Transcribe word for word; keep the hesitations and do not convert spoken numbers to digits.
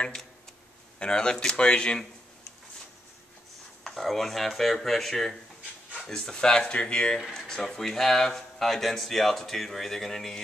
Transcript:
In our lift equation, our one half air pressure is the factor here. So if we have high density altitude, we're either going to need